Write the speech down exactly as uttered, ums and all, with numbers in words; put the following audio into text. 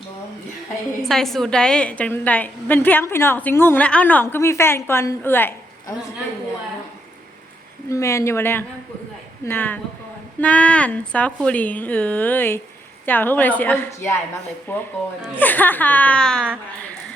บ่ใหญ่ ใส่สูทได้จังได้เป็นเพียงพี่น้องสิงงแล้วเอ้าน้องก็มีแฟนก่อนเอื่อย เอาสิเป็นหยัง แมนอยู่บ่แรง งามกว่าเอื้อย น่า ผัวก่อน น่านสาวคูหลิงเอ้ยเจ้าคือบ่ได้เสีย คนขี้ใหญ่มากเลยพัวก่อน ฮ่า